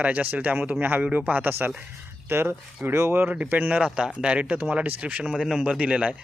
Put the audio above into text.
करायचे असेल, त्यामुळे तुम्ही हा व्हिडिओ पाहत असाल तर व्हिडिओवर डिपेंड न राहता डायरेक्ट तुम्हाला डिस्क्रिप्शनमध्ये नंबर दिलेला आहे.